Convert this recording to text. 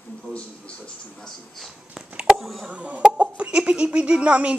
Composes with such tumescence. Oh, baby, we did not mean.